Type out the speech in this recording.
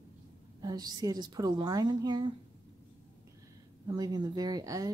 As you see, I just put a line in here. I'm leaving the very edge.